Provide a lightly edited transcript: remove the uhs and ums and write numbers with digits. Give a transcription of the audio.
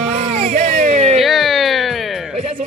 เย้ เย้ ไป